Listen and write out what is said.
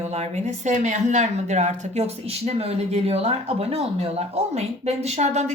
Beni. Sevmeyenler midir artık? Yoksa işine mi öyle geliyorlar? Abone olmuyorlar. Olmayın. Ben dışarıdan.